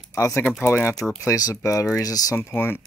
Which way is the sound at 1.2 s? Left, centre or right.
Left.